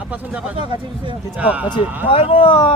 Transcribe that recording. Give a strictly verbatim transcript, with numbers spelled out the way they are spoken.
아빠 손잡아. 아빠 같이 해주세요. 어, 같이. 아이고.